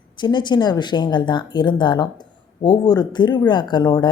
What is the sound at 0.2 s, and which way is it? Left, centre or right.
Speech, centre.